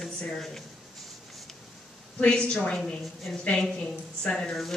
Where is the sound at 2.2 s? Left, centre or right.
Left.